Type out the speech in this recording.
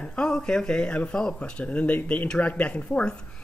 Oh, okay, I have a follow-up question. And then they interact back and forth.